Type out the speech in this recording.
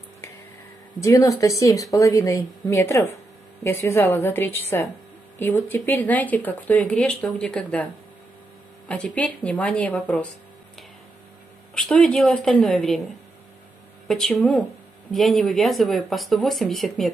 97,5 метров я связала за 3 часа. И вот теперь, знаете, как в той игре «Что, где, когда». А теперь, внимание, вопрос. Что я делаю остальное время? Почему я не вывязываю по 180 метров?